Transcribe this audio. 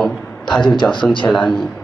它就叫僧伽蓝米。